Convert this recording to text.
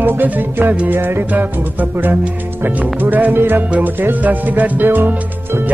Mugezi Chwa bye yaleka ku lupapula. Kati nkulamira ggwe Muteesa asigaddewo.